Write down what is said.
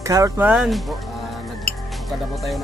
Carrot Man! Po, nagbuka na po tayo.